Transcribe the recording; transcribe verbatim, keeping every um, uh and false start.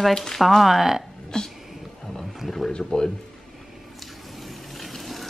I thought. Just, hold on, I get a razor blade.